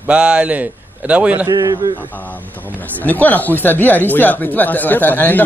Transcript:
Bale. Nabonye Mutakuwa mnasema. Nilikuwa nakuhesabia liste ya petit anaenda.